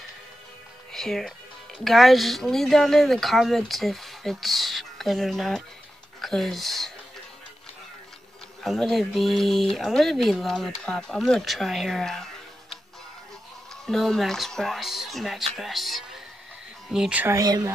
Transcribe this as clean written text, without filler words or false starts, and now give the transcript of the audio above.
Here, guys, leave down in the comments if it's good or not, cause I'm gonna be Lollipop. I'm gonna try her out. No, Max Press, Max Press. You try him out.